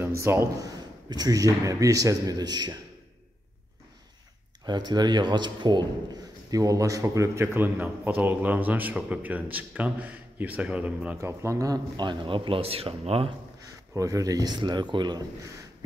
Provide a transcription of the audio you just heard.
Zal 320 5 razmerda tushgan. Oyoqlari yog'och pol, devorlar shpaklyovka qilingan, potoloklarimiz ham shpaklyovkadan chiqqan, gipsokardon bilan qoplangan, aynalar plastik ramlar, profil registrlari qo'yilgan.